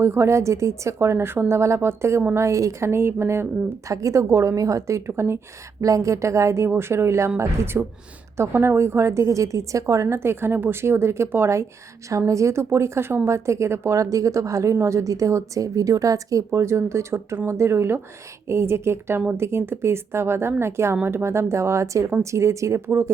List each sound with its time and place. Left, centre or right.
0.0 s a woman's voice: right
3.8 s a woman's voice: right
5.8 s a woman's voice: right
6.7 s a woman's voice: right
10.2 s speech: right
12.0 s a woman's voice: right
13.9 s a woman's voice: right
16.5 s a woman's voice: right
22.9 s speech: right